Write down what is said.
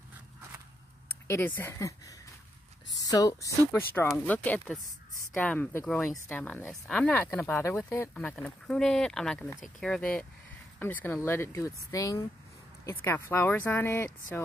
It is so super strong. Look at the stem, the growing stem on this. I'm not going to bother with it. I'm not going to prune it. I'm not going to take care of it. I'm just going to let it do its thing. It's got flowers on it, so.